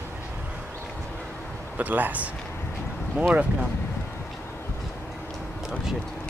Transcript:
But alas, more have come. Oh shit.